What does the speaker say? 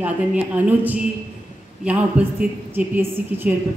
आदरणीय अनुज जी, यहाँ उपस्थित जेपीएससी की चेयरपर्सन।